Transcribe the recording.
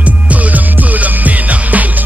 Put 'em in a holster.